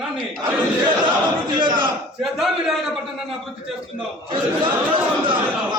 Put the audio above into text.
చేద్దాం, మిర్యాలగూడ పట్టణాన్ని అభివృద్ధి చేస్తున్నాం.